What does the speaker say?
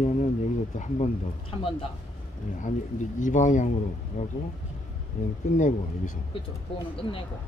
여기서 또 한 번 더. 한 번 더. 예, 아니 이제 이 방향으로 하고 얘는 끝내고 여기서. 그죠. 그거는 끝내고.